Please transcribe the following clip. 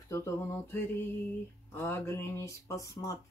Кто-то внутри, оглянись, посмотри.